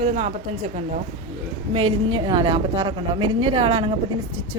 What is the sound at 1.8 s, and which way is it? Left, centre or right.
A woman's voice, right.